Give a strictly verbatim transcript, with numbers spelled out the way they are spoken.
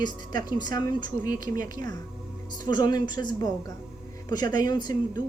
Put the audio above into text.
Jest takim samym człowiekiem jak ja, stworzonym przez Boga, posiadającym duszę.